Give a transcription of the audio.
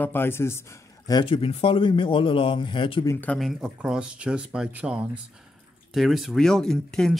Pisces, had you been following me all along, had you been coming across just by chance, there is real intention.